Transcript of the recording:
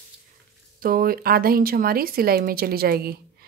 तो आधा इंच हमारी सिलाई में चली जाएगी।